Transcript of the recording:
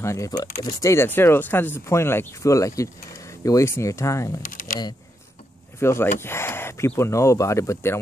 But if it stays at zero, it's kind of disappointing. Like, you feel like you're wasting your time, and it feels like people know about it, but they don't.